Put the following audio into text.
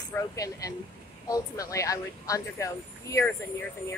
Broken, and ultimately I would undergo years and years and years.